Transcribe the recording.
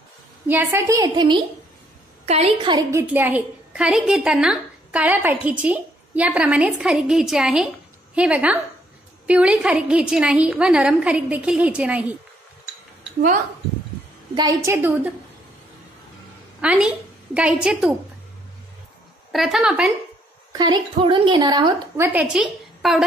यासाठी येथे मी काळी खारीक घेतली आहे. खारीक घेताना काळ्या पाठीची याप्रमाणेच खारीक घ्यायची आहे. हे बघा, पिवळी खारीक घ्यायची नाही व नरम खारीक देखील घ्यायची नाही. व गाईचे दूध आणि गाईचे तूप. प्रथम आपण खारीक फोडून घेणार आहोत व त्याची पावडर.